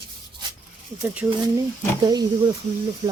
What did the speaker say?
ఇక్కడ చూడండి, ఇంకా ఇది కూడా ఫుల్.